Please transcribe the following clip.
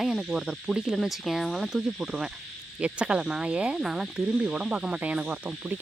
எனக்கு ஒருத்தர் பிடிக்கலன்னு வச்சுக்கேன், அவங்களாம் தூக்கி போட்டுருவேன். எச்சக்கலை நாயே, நான்லாம் திரும்பி கூட பார்க்க மாட்டேன். எனக்கு ஒருத்தன் பிடிக்கல.